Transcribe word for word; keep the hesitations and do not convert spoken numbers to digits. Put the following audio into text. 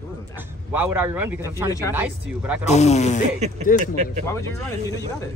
Why would I rerun? Because I'm trying to be nice to you, but I could also be a dick. This motherfucker. Why would you run if you knew you got it?